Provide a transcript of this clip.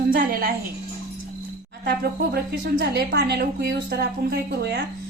झालेलं आहे. आता आपलं खोबरं किसून झाले, पाण्याला उकळी येऊस तर आपण काय करूया.